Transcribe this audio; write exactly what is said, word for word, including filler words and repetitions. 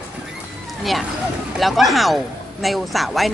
เนี่ย แล้วก็เห่าในสระว่าย